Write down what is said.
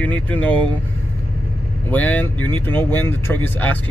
You need to know when the truck is asking.